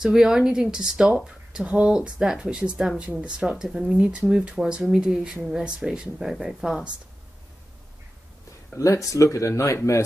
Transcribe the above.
So we are needing to stop, to halt that which is damaging and destructive, and we need to move towards remediation and restoration very, very fast. Let's look at a nightmare.